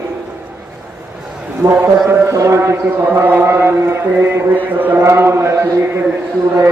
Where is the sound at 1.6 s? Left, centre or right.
Right.